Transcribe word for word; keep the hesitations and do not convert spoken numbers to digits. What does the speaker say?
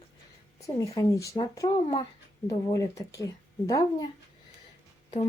Це механічна травма, доволі таки давня.